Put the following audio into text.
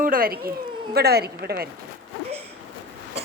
ഇവിടെ വരയ്ക്ക്, ഇവിടെ വരയ്ക്ക്, ഇവിടെ വരയ്ക്ക്.